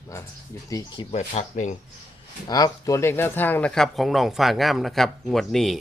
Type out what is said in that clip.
นะยุติคลิปไว้พักหนึ่ง เอาตัวเลขแนวทางนะครับของน้องฟ้างามนะครับงวดนี้